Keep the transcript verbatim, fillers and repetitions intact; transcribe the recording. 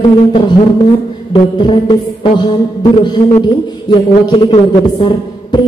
Yang terhormat Doktor Andes Ohan Burhanuddin yang mewakili keluarga besar.